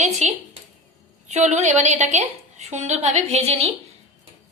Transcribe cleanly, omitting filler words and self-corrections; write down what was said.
নিয়েছি। চলুন এবারে এটাকে সুন্দরভাবে ভেজে নিই।